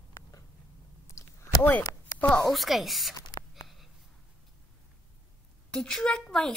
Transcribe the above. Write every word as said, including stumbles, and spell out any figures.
Oh wait, but also guys, did you like my